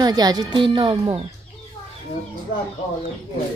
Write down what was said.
Nó giờ chỉ tin nó mà.